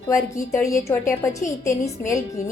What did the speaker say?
એકવાર ઘી તળિયે ચોટ્યા પછી તેની સ્મેલ ઘીની.